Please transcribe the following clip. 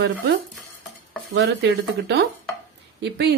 பருப்பு வறுத்து எடுத்துக்கிட்டோம். இப்போ.